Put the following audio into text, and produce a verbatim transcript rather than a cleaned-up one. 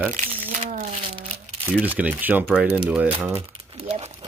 Whoa. You're just gonna jump right into it, huh? Yep.